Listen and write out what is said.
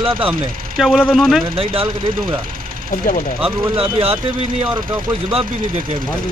बोला था हमने। क्या बोला था उन्होंने? मैं नहीं डाल के दे दूंगा। अब क्या बोला? अब बोला अभी आते भी नहीं और कोई जवाब भी नहीं देते अभी।